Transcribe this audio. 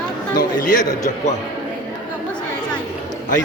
No, Elia era già qua. No, questo è Isaiah.